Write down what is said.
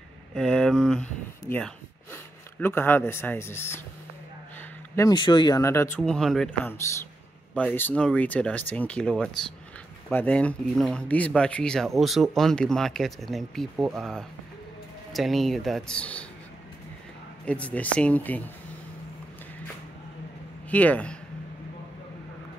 Yeah, look at how the size is. Let me show you another 200 amps, but it's not rated as 10 kilowatts. But then, you know, these batteries are also on the market, and then people are telling you that it's the same thing. Here.